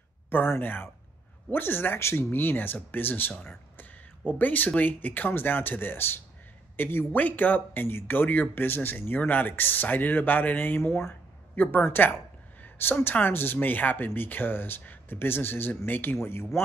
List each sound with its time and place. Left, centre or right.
0.3 s speech: left
11.0 s a sound: left
11.7 s speech: left